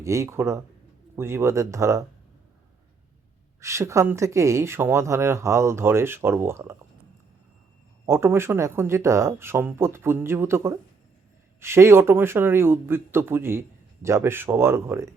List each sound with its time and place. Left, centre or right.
0.0 s speech: centre
3.6 s speech: centre
8.0 s speech: centre